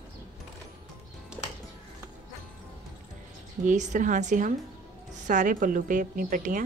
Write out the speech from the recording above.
ये इस तरह से हम सारे पल्लू पे अपनी पट्टियाँ।